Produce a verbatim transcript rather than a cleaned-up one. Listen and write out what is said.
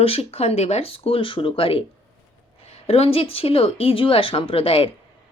প্রশিক্ষণ দেবার স্কুল শুরু করে। রঞ্জিত ছিল ইজুয়া সম্প্রদায়ের।